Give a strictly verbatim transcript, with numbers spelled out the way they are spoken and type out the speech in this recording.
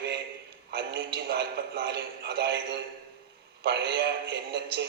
അഞ്ഞൂറ്റി നാൽപ്പത്തിനാല്, അതായത് പഴയ എൻ എച്ച്.